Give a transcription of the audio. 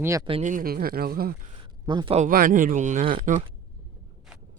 เงียบไปนิดหนึ่งนะเราก็ มาเฝ้าบ้านให้ลุงนะฮะเนาะ